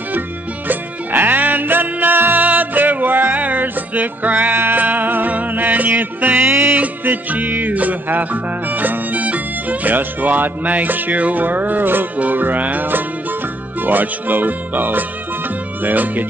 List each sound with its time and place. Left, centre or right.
0.7 s music: right
6.8 s music: right
12.2 s speech: right